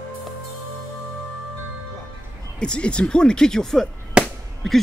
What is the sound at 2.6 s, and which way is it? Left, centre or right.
Speech, centre.